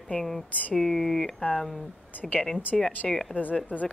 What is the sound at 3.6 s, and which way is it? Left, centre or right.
Speech, left.